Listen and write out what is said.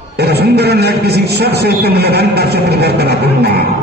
ଏକ ସୁନ୍ଦର net kissing short ସହିତ ମୂଲ୍ୟବାନ ପାର୍ଶ୍ୱ ପରିବର୍ତ୍ତନ ଗୁମ୍ମା।